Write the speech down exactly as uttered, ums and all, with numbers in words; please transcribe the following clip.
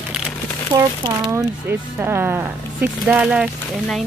It's four pounds. It's uh, six dollars and.